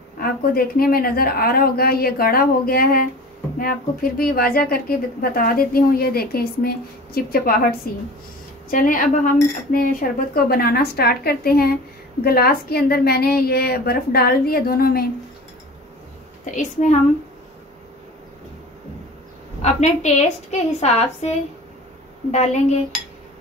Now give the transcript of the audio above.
आपको देखने में नज़र आ रहा होगा ये गाढ़ा हो गया है। मैं आपको फिर भी वाज़ेह करके बता देती हूँ। ये देखें इसमें चिपचिपाहट सी। चलें अब हम अपने शरबत को बनाना स्टार्ट करते हैं। गिलास के अंदर मैंने ये बर्फ़ डाल दी है दोनों में। तो इसमें हम अपने टेस्ट के हिसाब से डालेंगे।